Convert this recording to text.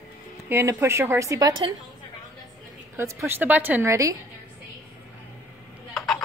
You're gonna push your horsey button? Let's push the button. Ready?